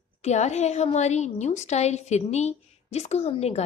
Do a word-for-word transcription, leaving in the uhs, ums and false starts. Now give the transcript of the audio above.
तैयार है हमारी न्यू स्टाइल फिरनी, जिसको हमने।